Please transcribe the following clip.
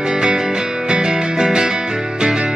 (no speech)